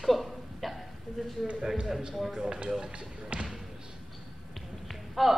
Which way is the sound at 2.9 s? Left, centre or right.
Right.